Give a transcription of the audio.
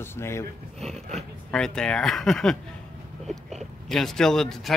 Knave. Right there. You gonna steal the detective?